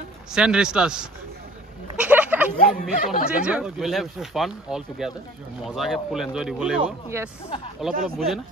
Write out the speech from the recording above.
Send ristas. We'll meet on November. We'll have fun all together. মজাকে full enjoy দিব লাগিব। Yes. অলপ অলপ বুজে না?